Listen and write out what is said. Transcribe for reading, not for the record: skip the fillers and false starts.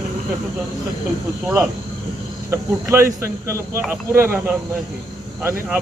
विकासाचा संकल्प सोडाल तर कुठलाही संकल्प अपुरा राहणार नाही आणि.